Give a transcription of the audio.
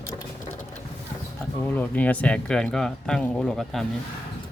ตัด overload ดึงกระแสเกินก็ตั้ง overload ก็ตามนี้